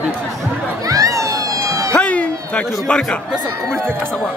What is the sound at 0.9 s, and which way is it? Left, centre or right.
Police car, right.